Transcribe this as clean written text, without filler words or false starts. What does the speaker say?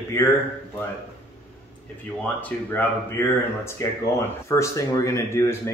Beer, but if you want to, grab a beer and let's get going. First thing we're gonna do is make